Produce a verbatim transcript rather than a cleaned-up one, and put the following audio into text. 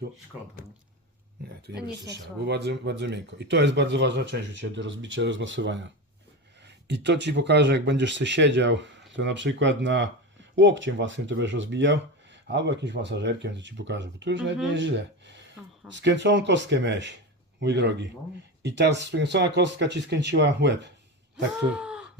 Szkoda. Nie, tu nie będzie To nic nie słyszałem, było bardzo, bardzo miękko. I to jest bardzo ważna część u Ciebie do rozbicia, rozmasowania. I to Ci pokażę, jak będziesz sobie siedział, to na przykład na łokciem własnym to będziesz rozbijał, albo jakimś masażerkiem, to Ci pokażę, bo tu już nawet nie jest źle. Skręconą kostkę miałeś, mój drogi. I ta skręcona kostka Ci skręciła łeb. Tak to.